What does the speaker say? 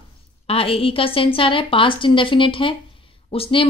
आ ए ई का सेंस आ रहा है, पास्ट इंडेफिनिट है। उसने।